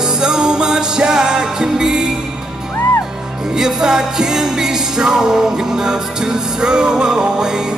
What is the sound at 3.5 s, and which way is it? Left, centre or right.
Music, centre.